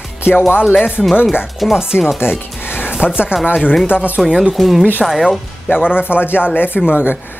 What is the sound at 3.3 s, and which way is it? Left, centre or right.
Speech, right.